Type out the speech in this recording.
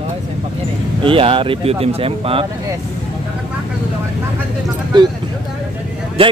Sempaknya nih. Iya, review tim sempak. Jai.